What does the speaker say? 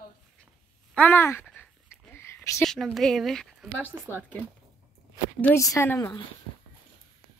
Mama, šta na bebe? Baš su slatke. Dođi sa nama.